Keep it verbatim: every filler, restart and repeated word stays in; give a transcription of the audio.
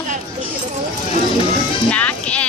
Back